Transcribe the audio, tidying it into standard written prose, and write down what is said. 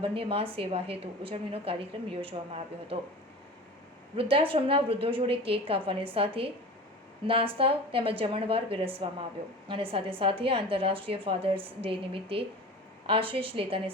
બંનેમાં સેવા હેતુ ઉજવણીનો કાર્યક્રમ યોજવામાં આવ્યો હતો. વૃદ્ધાશ્રમના વૃદ્ધો જોડે કેક કાપવાની સાથે નાસ્તા તેમજ જમણવાર પીરસવામાં આવ્યો અને સાથે સાથે આંતરરાષ્ટ્રીય ફાધર્સ ડે નિમિત્તે આશીષ લેતાની.